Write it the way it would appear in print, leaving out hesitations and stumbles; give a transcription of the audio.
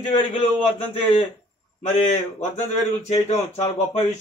వేడుకలు వర్ధంతి వేడుకలు చేయటం చాలా గొప్ప విషయం.